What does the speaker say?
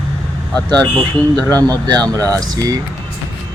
অর্থাৎ বসুন্ধরার মধ্যে আমরা আছি।